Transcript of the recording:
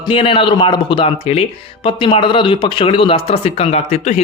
ಪತ್ನಿಯನ್ನೇನಾದರೂ ಮಾಡಬಹುದಾ ಅಂತ ಹೇಳಿ. ಪತ್ನಿ ಮಾಡಿದ್ರೆ ಅದು ವಿಪಕ್ಷಗಳಿಗೆ ಒಂದು ಅಸ್ತ್ರ ಸಿಕ್ಕಂಗಾಗ್ತಿತ್ತು.